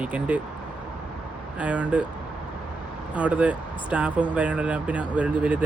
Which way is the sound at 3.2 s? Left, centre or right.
Centre.